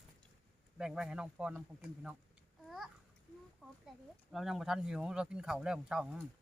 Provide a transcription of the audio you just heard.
แบ่งไว้ให้น้องพรน้ำของกินพี่น้อง เออน้องครบเลยดิ เรายังบ่ทันหิวเรากินข้าวแล้วมื้อเช้า